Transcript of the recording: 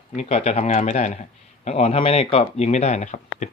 นี่ก็จะทำงานไม่ได้นะฮะหนังอ่อนถ้าไม่ได้ก็ยิงไม่ได้นะครับเป็น